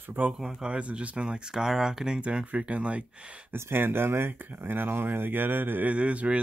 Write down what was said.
For Pokemon cards have just been like skyrocketing during freaking like this pandemic. I mean, I don't really get it. It is really.